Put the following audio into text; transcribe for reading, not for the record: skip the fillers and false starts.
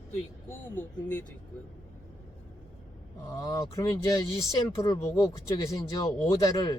있고 뭐 국내도 있고요. 아, 그러면 이제 이 샘플을 보고 그쪽에서 이제 오다를